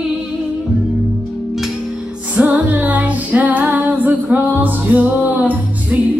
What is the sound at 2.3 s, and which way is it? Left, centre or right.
Music, right.